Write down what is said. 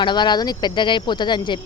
నడవరాదు, నీకు పెద్దగా అయిపోతుంది అని చెప్పి.